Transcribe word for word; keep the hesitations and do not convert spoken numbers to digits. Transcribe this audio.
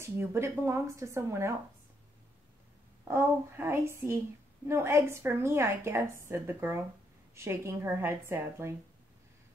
To you, but it belongs to someone else. Oh, I see. No eggs for me, I guess, said the girl, shaking her head sadly.